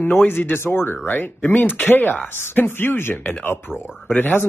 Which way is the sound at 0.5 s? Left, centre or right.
Left.